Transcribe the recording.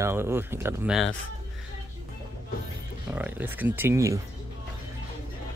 Oh, got a mask. Alright, let's continue.